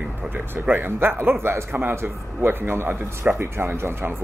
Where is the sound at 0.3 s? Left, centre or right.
Right.